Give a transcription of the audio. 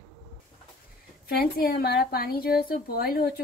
Friends, ये हमारा पानी जो है सो बॉईल हो चुका।